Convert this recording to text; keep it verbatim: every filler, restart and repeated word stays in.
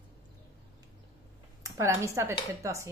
Para mí está perfecto así.